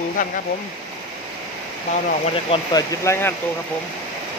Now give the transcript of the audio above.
ทุกท่านครับผม บ่าวนองวัญกรเปิดจิตรายงานตัวครับผม